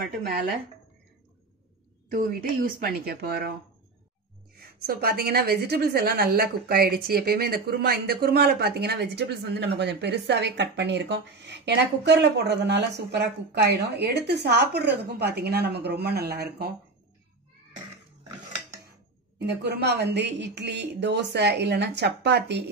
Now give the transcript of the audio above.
மட்டும் மேலே தூவிட்டு யூஸ் பண்ணிக்க போகிறோம். ஸோ பார்த்தீங்கன்னா வெஜிடபிள்ஸ் எல்லாம் நல்லா குக் ஆயிடுச்சு. எப்பயுமே இந்த குருமால பார்த்தீங்கன்னா வெஜிடபிள்ஸ் வந்து நம்ம கொஞ்சம் பெருசாகவே கட் பண்ணியிருக்கோம். ஏன்னா குக்கரில் போடுறதுனால சூப்பராக குக் ஆகிடும். எடுத்து சாப்பிட்றதுக்கும் பார்த்தீங்கன்னா நமக்கு ரொம்ப நல்லா இருக்கும். இந்த குருமா வந்து இட்லி, தோசை இல்லைன்னா சப்பாத்தி.